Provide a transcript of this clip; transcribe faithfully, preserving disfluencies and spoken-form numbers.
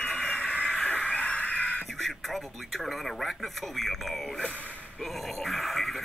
You should probably turn on arachnophobia mode. Oh, even